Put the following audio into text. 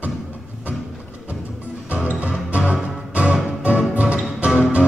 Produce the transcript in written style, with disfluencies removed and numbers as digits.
(no speech)